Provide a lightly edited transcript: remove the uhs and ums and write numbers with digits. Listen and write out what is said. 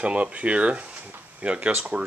Come up here, you got guest quarters.